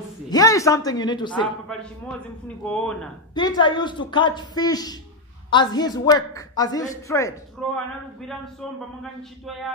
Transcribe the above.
Here is something you need to see. Apa pali chimodzi mfuniko kuona. Peter used to catch fish as his work, as his trade. Petro analugwira nsomba monga ntchito.